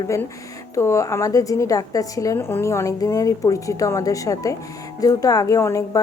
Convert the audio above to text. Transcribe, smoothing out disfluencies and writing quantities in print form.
তো আমাদের যিনি ডাক্তার ছিলেন উনি অনেক দিনেরই পরিচিত আমাদের সাথে, যেহেতু আগে অনেকবার।